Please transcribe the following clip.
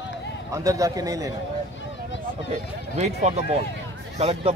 अंदर जाके नहीं लेना। Okay, wait for the ball, collect the.